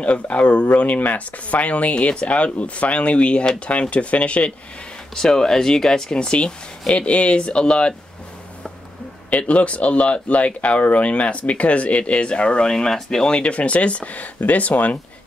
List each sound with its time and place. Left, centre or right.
0.0 s speech: left
5.1 s speech: centre
9.4 s speech: left
12.7 s speech: centre
13.3 s speech: left